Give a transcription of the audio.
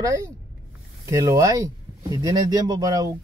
Ahí, que lo hay. Si tienes tiempo para buscar.